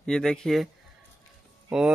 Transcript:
ये देखिए। और।